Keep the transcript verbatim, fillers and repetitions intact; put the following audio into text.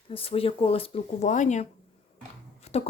своє коло спілкування. В такому